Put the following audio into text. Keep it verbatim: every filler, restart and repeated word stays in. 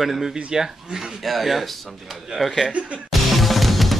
Going to the movies, yeah? Yeah. Yeah, yes, something like that. Okay.